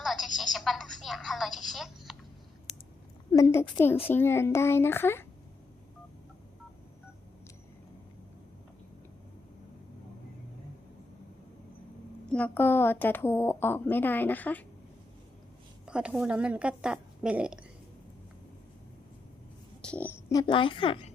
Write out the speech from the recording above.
ฮัลโหลเช็คเช็คเช็คบันทึกเสียงฮัลโหลเช็คเช็ค บันทึกเสียงใช้งานได้นะคะ แล้วก็จะโทรออกไม่ได้นะคะ พอโทรแล้วมันก็ตัดไปเลย โอเค เรียบร้อยค่ะ